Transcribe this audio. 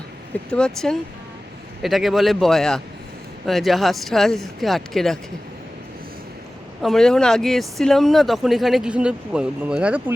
দেখতে পাচ্ছেন, এটাকে বলে বয়া, জাহাজ টাহাজকে আটকে রাখে। আমরা যখন আগে এসেছিলাম না, তখন এখানে কি সুন্দর, এখানে।